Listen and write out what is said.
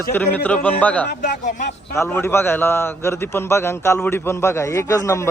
शेतकरी मित्र पण बघा. माप दाखवा, माप. कालवडी बघायला गर्दी पण बघा आणि कालवडी पण बघा, एकच नंबर.